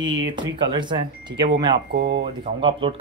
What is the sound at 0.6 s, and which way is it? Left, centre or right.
Speech, centre.